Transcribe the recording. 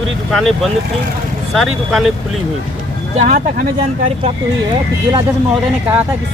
पूरी दुकानें बंद थी, सारी दुकानें खुली हुई थी। जहां तक हमें जानकारी प्राप्त हुई है कि जिलाध्यक्ष महोदय ने कहा था कि।